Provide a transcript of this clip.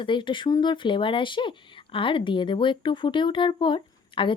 তাতে একটা সুন্দর ফ্লেভার আসে। আর দিয়ে দেবো একটু ফুটে ওঠার পর আগে।